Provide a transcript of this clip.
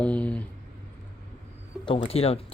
ตรงกับที่เรา